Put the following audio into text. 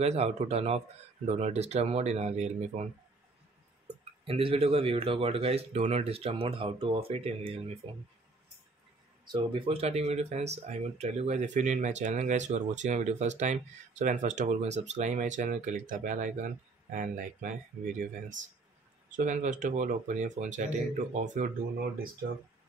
Guys, how to turn off do not disturb mode in our Realme phone. In this video guys, we will talk about guys do not disturb mode, how to off it in Realme phone. So before starting video friends, I want to tell you guys, if you're new in my channel guys, you are watching my video first time, so then first of all go and subscribe my channel, click the bell icon and like my video friends. So then first of all, open your phone setting to off your do not disturb.